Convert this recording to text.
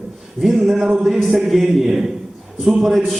Він не народився генієм. Всупереч